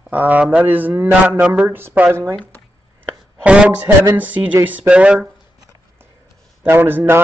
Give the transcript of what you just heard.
That is not numbered, surprisingly. Hogs Heaven, CJ Spiller. That one is not